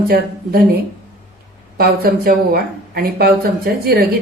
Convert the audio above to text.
चमचा धने, पाव चमचा ओवा आणि पाव चमचा जिरं घेतलं.